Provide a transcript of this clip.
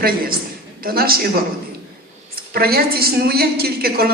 Проїзд до наших городів. Проїзд існує тільки коло.